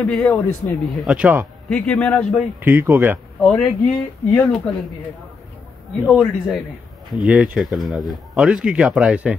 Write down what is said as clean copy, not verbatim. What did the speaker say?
भी है और इसमें भी है। अच्छा। ठीक है मेराज भाई, ठीक हो गया। और एक ये येलो कलर भी है, ये और डिजाइन है। ये चेक कर लेना जी। और इसकी क्या प्राइस है?